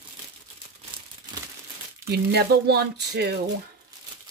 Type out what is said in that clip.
You never want to.